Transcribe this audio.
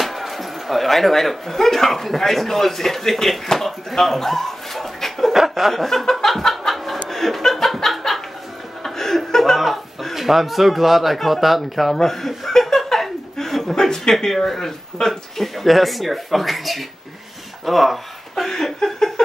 Oh, I know, I know. No, I suppose the gone down. Fuck. Wow. I'm so glad I caught that in camera. What you hear it was Yes. You're fucking. Oh.